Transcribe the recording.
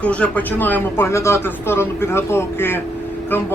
Вже починаємо поглядати в сторону підготовки комбайну.